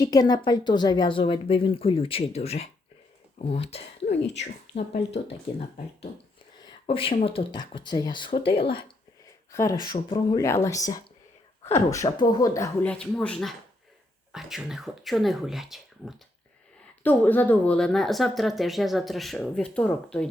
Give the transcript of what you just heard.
Тільки на пальто зав'язувати, бо він колючий дуже. От. Ну нічого, на пальто так і на пальто. В общем, ото так оце я сходила, хорошо прогулялася. Хороша погода, гулять можна. А чо не гулять? От. То задоволена. Завтра теж, я завтра ж вівторок, то.